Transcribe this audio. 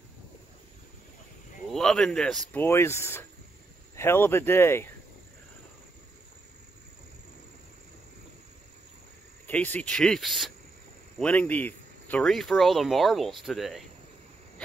Loving this, boys. Hell of a day. KC Chiefs winning the 3 for all the marbles today.